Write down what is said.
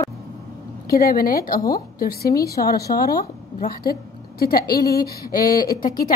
كده يا بنات اهو، ترسمي شعره شعره براحتك، تتقلي التكيتي.